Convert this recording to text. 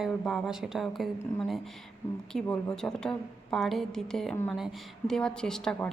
ওর বাবা সেটা ওকে মানে কী বলবো, যতটা পারে দিতে, মানে দেওয়ার চেষ্টা করে।